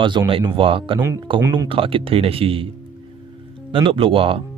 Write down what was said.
Jong na in uva kahung nungthah kit thei nahi. Nanop lou a.